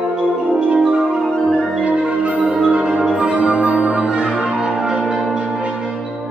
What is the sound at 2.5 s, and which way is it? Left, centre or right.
Music, centre.